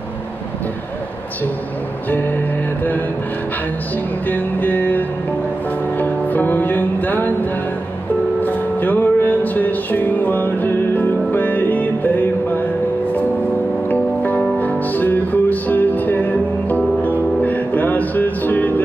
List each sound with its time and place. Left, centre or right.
2.0 s music: left
4.3 s music: left
8.4 s music: left
13.8 s music: left